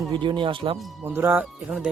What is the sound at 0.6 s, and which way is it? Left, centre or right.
Speech, right.